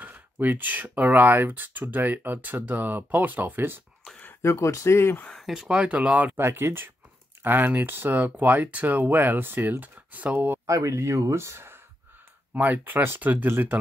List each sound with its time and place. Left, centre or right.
0.0 s speech: right
4.4 s speech: left
5.4 s speech: centre
6.3 s speech: right
10.7 s speech: right